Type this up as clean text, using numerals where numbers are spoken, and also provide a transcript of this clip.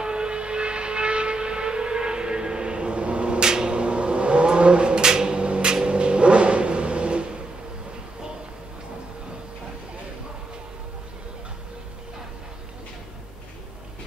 (no speech)